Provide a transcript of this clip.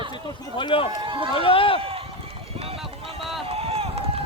또 주고 벌려. 주고 벌려. 공만 봐, 공만 봐.